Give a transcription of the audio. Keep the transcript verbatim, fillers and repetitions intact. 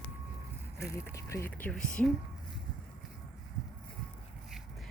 Привітки, привітки усім.